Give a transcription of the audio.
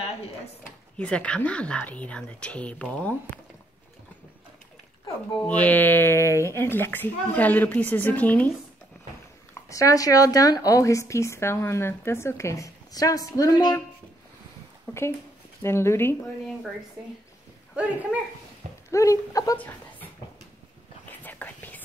Yeah, he is. He's like, I'm not allowed to eat on the table. Good boy. Yay. And Lexi, you got a little piece of zucchini? Strauss, you're all done? Oh, his piece fell on the... That's okay. Strauss, a little more. Okay. Then Ludi. Ludi and Gracie. Ludi, come here. Ludi, up, up. Go get the good piece.